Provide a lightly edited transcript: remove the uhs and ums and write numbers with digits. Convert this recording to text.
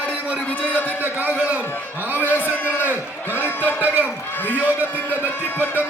ഒരു വിജയത്തിന്റെ കാഹളം, ആവേശങ്ങളുടെ കളിത്തട്ടകം, നിയോഗത്തിന്റെ നെറ്റിപ്പട്ടം.